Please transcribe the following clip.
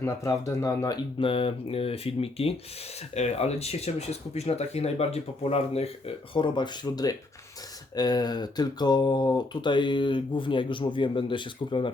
Naprawdę na inne filmiki, ale dzisiaj chciałbym się skupić na takich najbardziej popularnych chorobach wśród ryb. Tylko tutaj głównie, jak już mówiłem, będę się skupiał na